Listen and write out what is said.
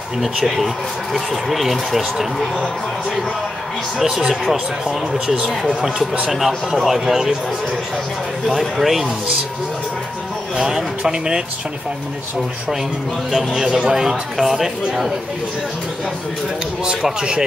In the chippy, which is really interesting. This is Across the Pond, which is 4.2% alcohol by volume, by Brains. 20 minutes, 25 minutes on train down the other way to Cardiff. Scottish.